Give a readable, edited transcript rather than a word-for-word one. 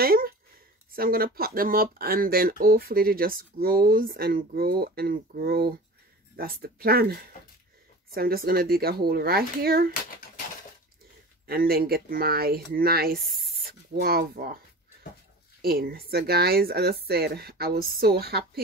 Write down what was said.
So I'm gonna pot them up and then hopefully they just grows and grow and grow. That's the plan. So I'm just gonna dig a hole right here and then get my nice guava in. So guys, as I said, I was so happy.